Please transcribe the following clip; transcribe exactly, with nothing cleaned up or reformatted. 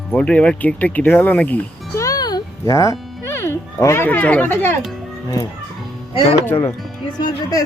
বল্টু, এবার কেকটা কেটে ফেলো নাকি? হ্যাঁ, ওকে, চলো। হ্যাঁ, চলো চলো। ক্রিসমাস ডেতে।